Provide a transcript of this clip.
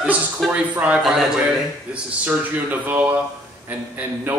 This is Corey Fry, by the way. This is Sergio Navoa, and no